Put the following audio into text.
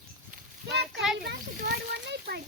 દોડવો નહીં પડે.